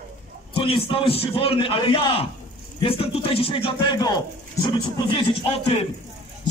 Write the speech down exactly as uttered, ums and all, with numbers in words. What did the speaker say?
To nie stałeś się wolny, ale ja jestem tutaj dzisiaj dlatego, żeby ci powiedzieć o tym,